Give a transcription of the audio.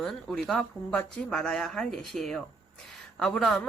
우리가 본받지 말아야 할 예시예요. 아브라함은